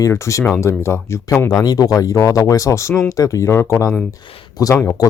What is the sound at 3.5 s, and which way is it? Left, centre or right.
Speech, left.